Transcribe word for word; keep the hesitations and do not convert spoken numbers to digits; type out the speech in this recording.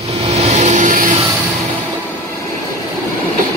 (no speech)